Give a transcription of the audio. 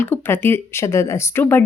4%ದಷ್ಟು ಬಡ್ಡಿ.